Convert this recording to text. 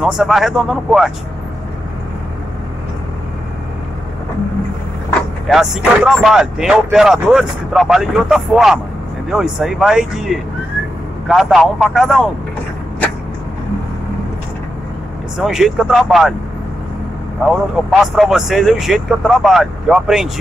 Você vai arredondando o corte. É assim que eu trabalho. Tem operadores que trabalham de outra forma, entendeu? Isso aí vai de cada um para cada um. Esse é um jeito que eu trabalho. Então, eu passo para vocês o jeito que eu trabalho, que eu aprendi.